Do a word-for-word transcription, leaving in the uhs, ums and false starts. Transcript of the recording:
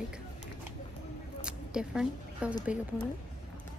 Like, different. There was a bigger bullet.